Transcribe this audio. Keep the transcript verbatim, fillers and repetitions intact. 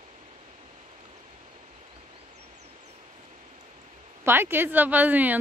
Pai, o que você tá fazendo?